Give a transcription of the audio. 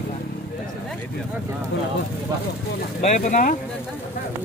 భయపనా?